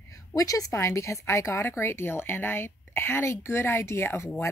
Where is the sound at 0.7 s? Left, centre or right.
Left.